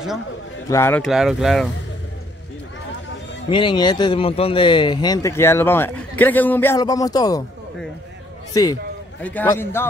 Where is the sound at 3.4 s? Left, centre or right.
Centre.